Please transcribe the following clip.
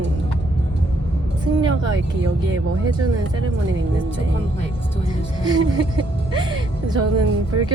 승려가 이렇게 여기에 뭐 해주는 세레모니가 있는데 Too complex to understand. 저는 불교.